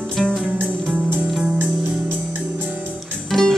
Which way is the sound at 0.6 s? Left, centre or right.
Right.